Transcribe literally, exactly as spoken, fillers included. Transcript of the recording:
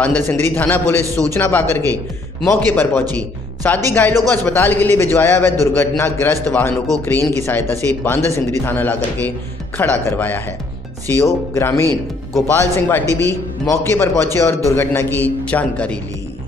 बांदरसिंदरी थाना पुलिस सूचना पाकर के मौके पर पहुंची। साथ ही घायलों को अस्पताल के लिए भिजवाया व दुर्घटनाग्रस्त वाहनों को क्रेन की सहायता से बांदरसिंदरी थाना ला करके खड़ा करवाया है। सीओ ग्रामीण गोपाल सिंह भाटी भी मौके पर पहुंचे और दुर्घटना की जानकारी ली।